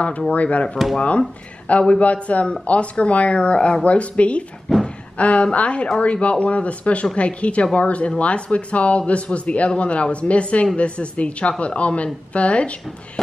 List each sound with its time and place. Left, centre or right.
0.3 s speech: left
4.7 s a sound: centre
5.1 s speech: left